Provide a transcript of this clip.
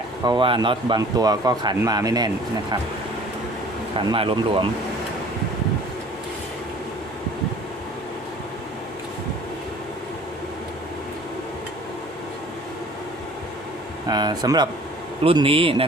เพราะว่าน็อตบางตัวก็ขันมาไม่แน่นนะครับ ขันมาหลวมๆ สำหรับรุ่นนี้นะ